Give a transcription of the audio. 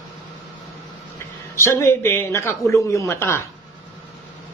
Sa 9, nakakulong yung mata.